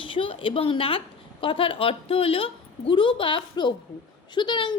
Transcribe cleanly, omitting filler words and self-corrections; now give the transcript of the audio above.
এবং নাথ কথার অর্থ হলো গুরু বা প্রভু। সুতরাং।